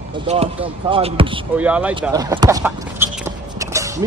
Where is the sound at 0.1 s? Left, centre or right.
Centre.